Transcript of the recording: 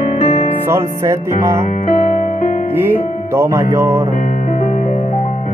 Sol séptima y Do mayor.